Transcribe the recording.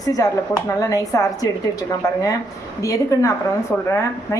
Mixie ஜாரில் போட்டு நல்லா நைஸாக அரைச்சி எடுத்துக்கிட்டு இருக்கேன் பாருங்கள். இது எதுக்குன்னு நான் அப்புறம் வந்து சொல்கிறேன்.